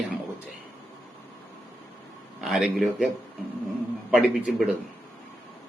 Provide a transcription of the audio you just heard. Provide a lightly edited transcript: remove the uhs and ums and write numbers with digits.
അറിയാമോ കൊച്ചേ? ആരെങ്കിലുമൊക്കെ പഠിപ്പിച്ചും വിടും.